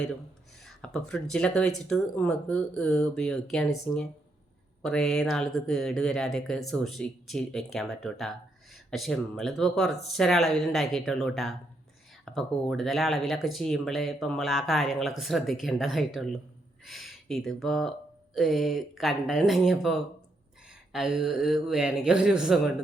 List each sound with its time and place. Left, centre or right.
0.6 s speech: centre